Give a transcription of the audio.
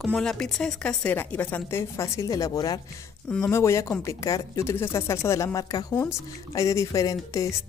Como la pizza es casera y bastante fácil de elaborar, no me voy a complicar. Yo utilizo esta salsa de la marca Hunt's, hay de diferentes